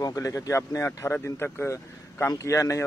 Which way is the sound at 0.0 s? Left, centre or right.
Left.